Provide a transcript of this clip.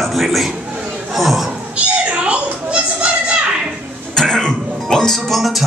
Lately. Oh. You know, once upon a time. Once upon a time.